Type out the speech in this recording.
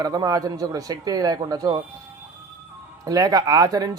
వ్రతం ఆచరించకుడు శక్తి లేకుండాచో లేక ఆచరించ.